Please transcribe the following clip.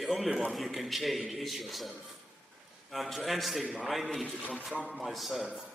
The only one you can change is yourself. And to end stigma, I need to confront myself.